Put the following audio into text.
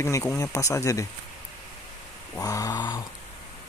Nikungnya pas aja deh. Wow.